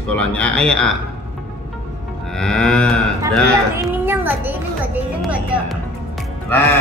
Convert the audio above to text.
Sekolahnya A ya A. Nah, tapi yang ininya nggak ada, ini nggak ada, ini nggak ada. Nah.